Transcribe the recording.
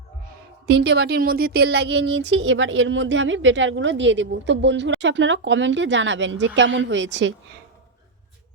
তিনটে বাটির মধ্যে তেল লাগিয়ে নিয়েছি। এবার এর মধ্যে আমি বেটারগুলো দিয়ে দেবো। তো বন্ধুরা, আপনারা কমেন্টে জানাবেন যে কেমন হয়েছে।